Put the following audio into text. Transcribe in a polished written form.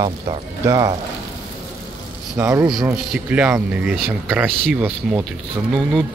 Так, да. Снаружи он стеклянный весь, он красиво смотрится, но внутри.